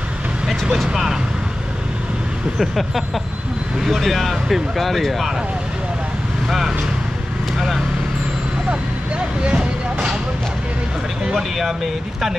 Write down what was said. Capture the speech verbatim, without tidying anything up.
哎，一尾一百啦。我掠啊，你唔敢掠啊？啊，啊啦。啊，你讲我掠咩？你等下。